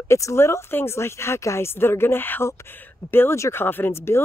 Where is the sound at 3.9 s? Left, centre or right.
Left.